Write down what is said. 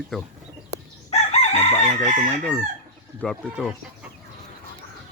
Ito. Maba lang kayo ito, mga idol. Dwarf ito.